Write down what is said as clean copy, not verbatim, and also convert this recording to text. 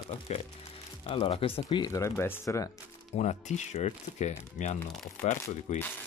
Ok, allora questa qui dovrebbe essere una t-shirt che mi hanno offerto, di cui